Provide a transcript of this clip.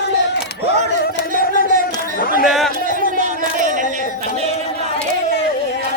எப்படிண்ணே?